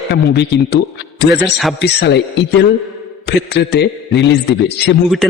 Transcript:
একটা মুভি কিন্তু 2026 সালে ঈদের ফিত্রেতে রিলিজ দিবে। সে মুভিটার।